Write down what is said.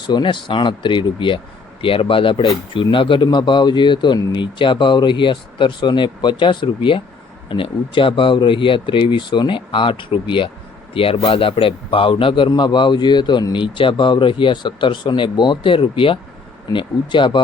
137 રૂપિયા. ત્યારબાદ આપણે જૂનાગઢમાં ભાવ જોઈએ તો નીચા ભાવ રહ્યા 1750 રૂપિયા અને ઊંચા ભાવ રહ્યા 2308 રૂપિયા. ત્યારબાદ આપણે ભાવનગરમાં ભાવ જોઈએ તો નીચા ભાવ રહ્યા 1772 રૂપિયા અને ઊંચા ભાવ.